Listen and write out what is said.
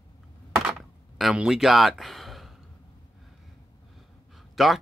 And we got Dr.